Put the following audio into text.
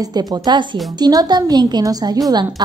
De potasio, sino también que nos ayudan a